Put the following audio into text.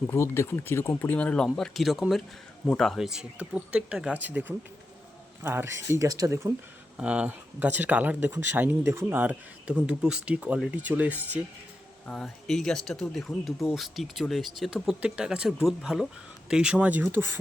Growth দেখুন কীরকম পরিমাণে লম্বা আর কীরকমের মোটা হয়েছে। তো প্রত্যেকটা গাছ দেখুন, আর এই গাছটা দেখুন, গাছের কালার দেখুন, শাইনিং দেখুন। আর দেখুন দুটো স্টিক অলরেডি চলে এসছে। এই গাছটাতেও দেখুন দুটো স্টিক চলে এসছে। তো প্রত্যেকটা গাছের গ্রোথ ভালো। তো এই সময় যেহেতু